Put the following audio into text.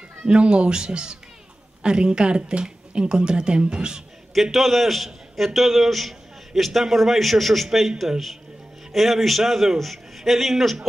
Non ouses arrincarte en contratempos. Que todas e todos estamos baixo sospeitas e avisados e dignos.